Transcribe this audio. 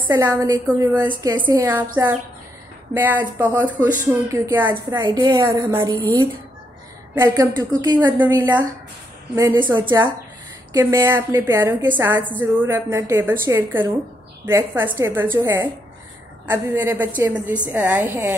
अस्सलाम वालेकुम व्यूअर्स, कैसे हैं आप सब। मैं आज बहुत खुश हूँ क्योंकि आज फ्राइडे है और हमारी Eid. Welcome to cooking with Nabila. मैंने सोचा कि मैं अपने प्यारों के साथ ज़रूर अपना टेबल शेयर करूँ, ब्रेकफास्ट टेबल जो है। अभी मेरे बच्चे मदरसे आए हैं।